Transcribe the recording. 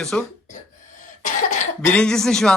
Yusuf? Birincisin şu an.